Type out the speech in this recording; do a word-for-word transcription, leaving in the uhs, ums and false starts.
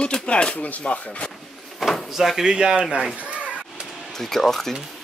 Gute Preis für uns machen. Dan sagen wir ja en nein. drie keer achttien.